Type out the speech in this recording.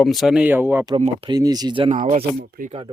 છે નહીં. આવું આપણે મગફળીની સિઝન આવે છે, મગફળી કાઢ.